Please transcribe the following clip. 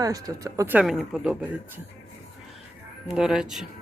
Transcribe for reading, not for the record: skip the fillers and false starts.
Що це? Оце мені подобається. До речі.